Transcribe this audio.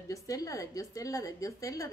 Dio Stella, Dio Stella, Dio Stella.